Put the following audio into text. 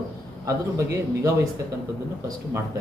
ಅದ್ರ ಬಗ್ಗೆ ನಿಗಾ ವಹಿಸ್ತಕ್ಕಂಥದ್ದನ್ನು ಫಸ್ಟ್ ಮಾಡ್ತಾ.